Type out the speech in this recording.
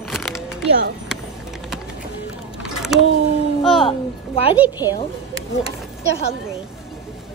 Yo. Yo. Why are they pale? They're hungry.